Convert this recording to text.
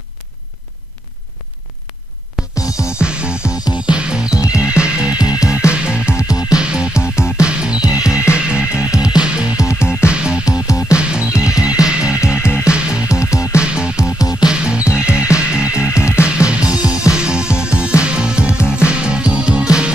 (no speech)